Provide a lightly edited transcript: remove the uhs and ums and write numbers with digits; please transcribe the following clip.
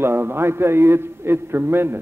Love. I tell you, it's tremendous.